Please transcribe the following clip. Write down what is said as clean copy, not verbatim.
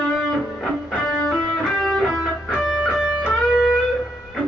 (no speech)